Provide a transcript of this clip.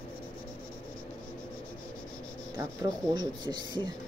Так, проходжу ці всі.